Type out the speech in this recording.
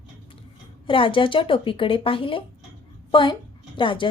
राजाच्या टोपीकडे पाहिले, पण राजा.